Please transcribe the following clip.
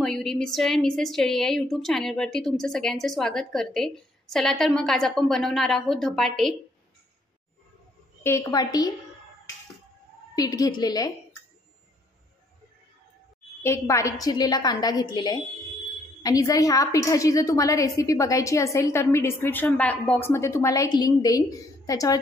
Mayuri, mister and Mrs Chele या YouTube चॅनलवरती तुमचं सगळ्यांचं स्वागत करते. चला तर मग आज आपण बनवणार आहोत धपाटे. एक वाटी पीठ घेतलेलं आहे, एक बारीक चिरलेला कांदा घेतलेला आहे. आणि जर ह्या पिठाची जर तुम्हाला रेसिपी बघायची असेल तर मी डिस्क्रिप्शन बॉक्समध्ये तुम्हाला एक लिंक देईन, त्याच्यावर.